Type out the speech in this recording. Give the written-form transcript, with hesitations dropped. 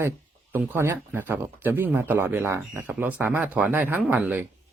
ตรงข้อนี้นะครับ จะวิ่งมาตลอดเวลานะครับ เราสามารถถอนได้ทั้งวันเลย